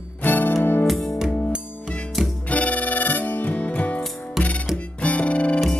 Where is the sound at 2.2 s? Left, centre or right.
Centre.